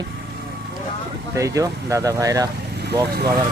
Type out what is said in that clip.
তো এই যে দাদা ভাইরা বক্স বাঁধার।